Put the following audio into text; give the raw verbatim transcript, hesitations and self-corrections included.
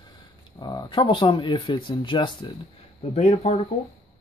uh, troublesome if it's ingested. The beta particle.